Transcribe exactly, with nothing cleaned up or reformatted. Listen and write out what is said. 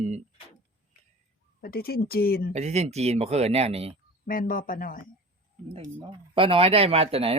ปฏิทินจีน ปฏิทินจีนบ่เคยแนวนี้ แม่นบ่ป้าน้อย ได้บ่ ป้าน้อยได้มาจากไหน